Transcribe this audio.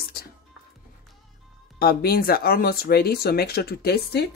Our beans are almost ready, so make sure to taste it.